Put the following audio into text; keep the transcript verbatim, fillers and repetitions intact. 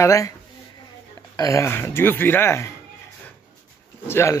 रहा है, अच्छा जूस पी रहा है, चल।